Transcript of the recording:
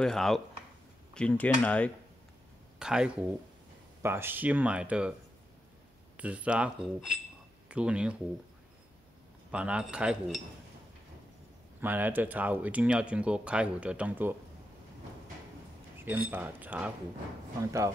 各位好，今天来开壶，把新买的紫砂壶、朱泥壶，把它开壶。买来的茶壶一定要经过开壶的动作。先把茶壶放到。